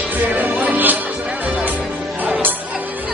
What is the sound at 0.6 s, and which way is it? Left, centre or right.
Music, right.